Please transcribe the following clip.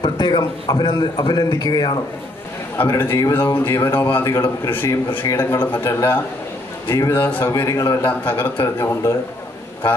പ്രത്യേകം അഭിനന്ദിക്കുകയാണ്. അവരുടെ ജീവിതവും ജീവനോപാധികളും കൃഷിയും കൃഷിയിടങ്ങളും മറ്റെല്ലാ ജീവിത സൗകര്യങ്ങളുമെല്ലാം തകർത്തെറിഞ്ഞുകൊണ്ട്.